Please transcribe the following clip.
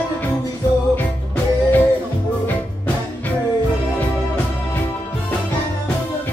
To do is open work and pray. And I'm gonna.